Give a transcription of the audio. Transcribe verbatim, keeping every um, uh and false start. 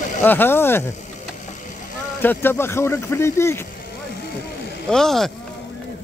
اها تتبخولك في ليديك. آه.